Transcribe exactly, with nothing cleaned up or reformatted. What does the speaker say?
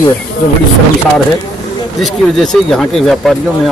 है जो बड़ी शर्मसार है, जिसकी वजह से यहाँ के व्यापारियों ने।